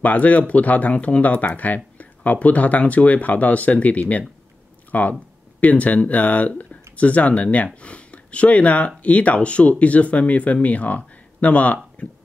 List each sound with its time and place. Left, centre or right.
0.0 s speech: left